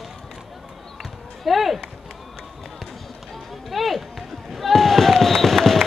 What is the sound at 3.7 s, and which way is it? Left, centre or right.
Run, centre.